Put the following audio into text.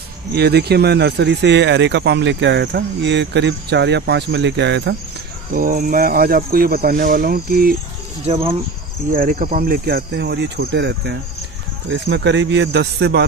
ये देखिए, मैं नर्सरी से ये एरेका पाम लेके आया था। ये करीब 4 या 5 में लेके आया था। तो मैं आज आपको ये बताने वाला हूँ कि जब हम ये एरेका पाम लेके आते हैं और ये छोटे रहते हैं तो इसमें करीब ये 10 से 12।